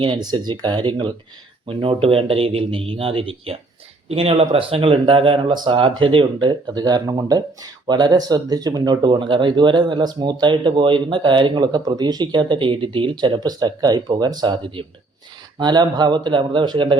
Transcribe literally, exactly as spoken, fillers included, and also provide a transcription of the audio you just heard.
അനുസരിച്ച് കാര്യങ്ങൾ മുന്നോട്ട് വേണ്ട രീതിയിൽ നീങ്ങാതിരിക്കുക, ഇങ്ങനെയുള്ള പ്രശ്നങ്ങൾ ഉണ്ടാകാനുള്ള സാധ്യതയുണ്ട്. അത് കാരണം കൊണ്ട് വളരെ ശ്രദ്ധിച്ച് മുന്നോട്ട് പോകണം. കാരണം ഇതുവരെ നല്ല സ്മൂത്തായിട്ട് പോയിരുന്ന കാര്യങ്ങളൊക്കെ പ്രതീക്ഷിക്കാത്ത രീതിയിൽ ചിലപ്പോൾ സ്റ്റക്കായി പോകാൻ സാധ്യതയുണ്ട്. നാലാം ഭാവത്തിൽ അമൃതവർഷ കണ്ട.